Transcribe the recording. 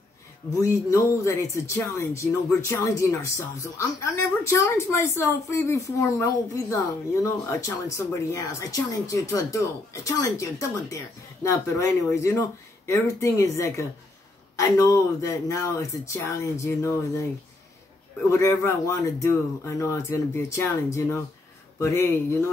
We know that it's a challenge, you know, we're challenging ourselves. I never challenged myself before my whole vida, you know. I challenge somebody else. I challenge you to a duel. I challenge you, double dare. Nah, but anyways, you know, everything is like a, I know that now it's a challenge, you know, like, whatever I want to do, I know it's going to be a challenge, you know. But hey, you know,